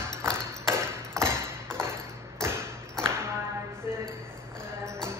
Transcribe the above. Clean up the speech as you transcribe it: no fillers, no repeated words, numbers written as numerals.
5, 6, 7.